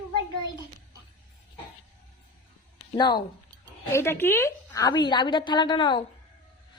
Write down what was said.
নাও, এইটা কি আবির? আবিরের থালাটা নাও।